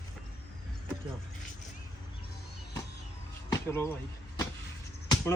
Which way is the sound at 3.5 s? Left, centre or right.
Centre.